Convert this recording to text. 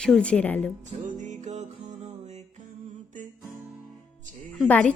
সূর্যের আলো। বাড়ি।